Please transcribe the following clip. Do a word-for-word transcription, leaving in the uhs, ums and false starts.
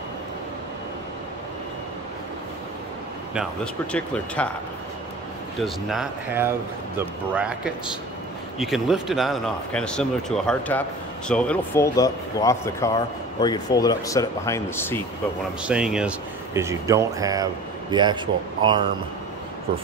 Now, this particular top does not have the brackets. You can lift it on and off, kind of similar to a hard top. So it'll fold up, go off the car, or you can fold it up, set it behind the seat. But what I'm saying is, is you don't have the actual arm for